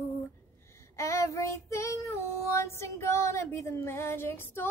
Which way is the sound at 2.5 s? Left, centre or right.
Left.